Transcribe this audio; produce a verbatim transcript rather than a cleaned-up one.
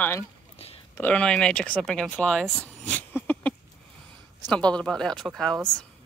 But they're annoying Major because I bring in flies. It's not bothered about the actual cows.